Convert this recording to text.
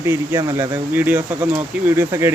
ഇരിക്കുക എന്നല്ലാതെ വീഡിയോസൊക്കെ നോക്കി വീഡിയോസൊക്കെ.